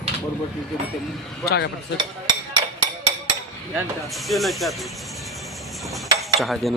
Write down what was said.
बरोबर. चहा घ्या पटकन. चहा देणं.